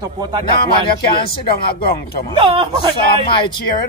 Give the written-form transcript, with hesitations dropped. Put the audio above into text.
Up out of that. No, man, yuh can't sit down a ground too, man. No, man. So my chair, yuh